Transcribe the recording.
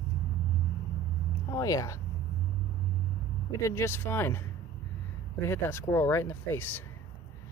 Oh yeah. We did just fine. Would have hit that squirrel right in the face.